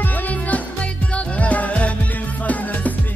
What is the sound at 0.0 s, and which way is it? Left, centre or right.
Music, left.